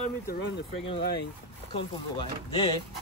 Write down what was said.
Want me to run the friggin' line, come from over there.